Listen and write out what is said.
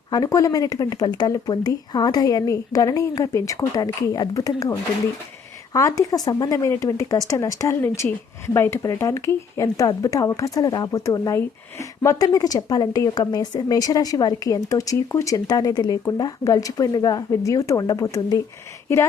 అనుకూలమైనటువంటి ఫలితాలను పొంది ఆదాయాన్ని గణనీయంగా పెంచుకోవటానికి అద్భుతంగా ఉంటుంది. ఆర్థిక సంబంధమైనటువంటి కష్ట నష్టాల నుంచి బయటపడటానికి ఎంతో అద్భుత అవకాశాలు రాబోతూ ఉన్నాయి. మొత్తం మీద చెప్పాలంటే ఈ యొక్క మేషరాశి వారికి ఎంతో చీకు చింత అనేది లేకుండా గలిచిపోయినగా జీవితం ఉండబోతుంది. ఈ